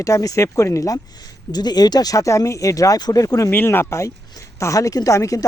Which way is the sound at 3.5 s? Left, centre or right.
Left.